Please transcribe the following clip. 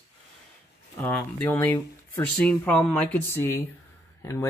The only foreseen problem I could see, and